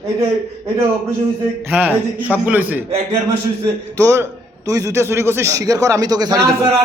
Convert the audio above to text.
এটা অপারেশন হয়েছে। হ্যাঁ, সবগুলো হইছে। 1-1.5 মাস হয়েছে। তুই জুতে চুরি করছিস, স্বীকার কর, আমি তোকে ছাড়ি দেবো।